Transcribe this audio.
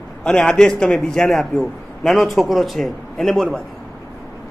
અને આદેશ તમે બીજાને આપ્યો. નાનો છોકરો છે, એને બોલવા દો.